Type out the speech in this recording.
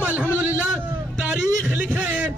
अल्हम्दुलिल्लाह तारीख लिख रहे हैं।